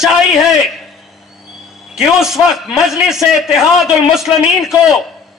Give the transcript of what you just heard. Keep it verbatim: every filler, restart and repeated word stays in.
सच्चाई है कि उस वक्त मजलिस इत्तेहादुल मुस्लिमीन को।